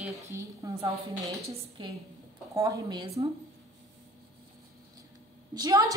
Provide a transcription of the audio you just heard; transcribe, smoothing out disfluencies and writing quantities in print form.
Aqui com os alfinetes, porque corre mesmo. De onde